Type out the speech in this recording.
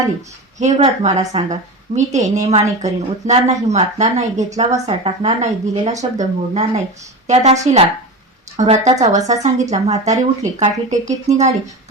हे व्रत मला सांगा, मी ते नेमाने करीन. उतणार नाही, मातणार नाही, घेतला वसा टाकणार नाही, दिलेला शब्द मोडणार नाही. त्या दाशीला व्रताचा वसा सांगितला. म्हातारी उठली, काठी टेकीत निघाली.